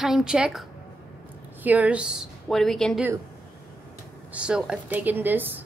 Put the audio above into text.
Time check. Here's what we can do. So I've taken this.